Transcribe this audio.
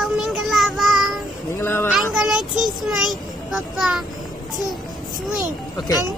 Mingalaba. Mingalaba. I'm gonna teach my papa to swim. Okay. And